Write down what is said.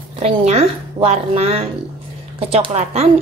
Renyah, warna kecoklatan.